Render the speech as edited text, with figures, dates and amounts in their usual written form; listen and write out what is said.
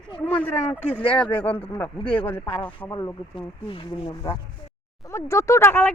তোমাদের আমার কেস লেগা যায় এখন তো তোমরা হুদে এখন পাড়ার সবার লোকের সঙ্গে কেস দিবেন তোমরা। তোমার যত টাকা লাগে।